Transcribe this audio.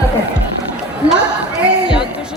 Platz 11. Я дуже.